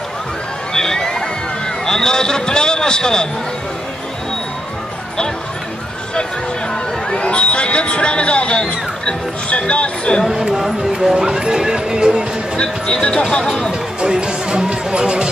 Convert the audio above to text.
Anda oturup bilaman boshqalar. Çiçekli tushiramiz hozir. Çiçekli açsın. Endi to'xtatildi.